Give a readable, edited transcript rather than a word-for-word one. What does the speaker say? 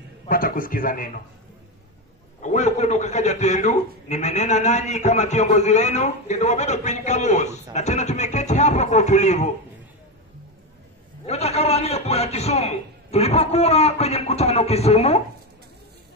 Pata kusikiza neno. Awuoyo kodu kaka jatendu. Nimenena nanyi kama kiongozi wenu, Kendo wabedo piny ka mos. Na tena tumeketi hapa kwa utulivu. Nyocha ka wan e bura Kisumu. Tulipokuwa kwenye mkutano Kisumu,